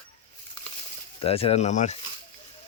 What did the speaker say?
তাছাড়া নামার।